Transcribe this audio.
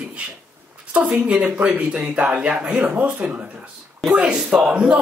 Finisce. Sto film viene proibito in Italia, ma io lo mostro in una classe. Questo